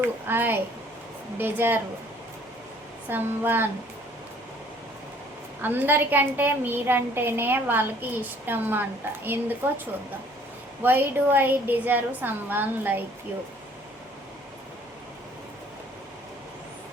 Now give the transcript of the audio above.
I deserve someone? అందరికంటే మీరంటేనే వాళ్ళకి ఇష్టం అంట. ఎందుకో చూద్దాం. Why do I deserve someone like you?